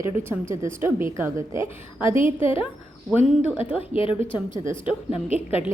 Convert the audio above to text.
2 ಚಮಚದಷ್ಟು ಬೇಕಾಗುತ್ತೆ. ಅದೇ ಥರ 1 ಅಥವಾ 2 ಚಮಚದಷ್ಟು ನಮಗೆ ಕಡಲೆ.